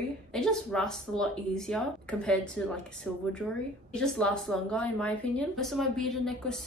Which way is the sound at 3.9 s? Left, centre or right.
Centre.